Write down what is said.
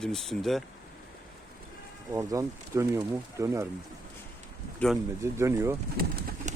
Üstünde. Oradan dönüyor mu? Döner mi? Dönmedi. Dönüyor.